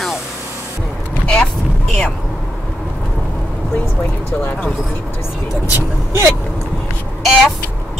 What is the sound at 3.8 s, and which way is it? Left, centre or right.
Speech, left.